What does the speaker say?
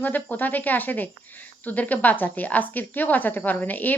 কোথা থেকে আসে দেখ, তোদেরকে বাঁচাতে। আজকে কেউ বাঁচাতে পারবে না। এই।